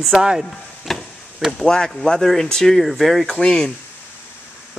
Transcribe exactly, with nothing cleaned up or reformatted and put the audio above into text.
Inside, we have black leather interior, very clean.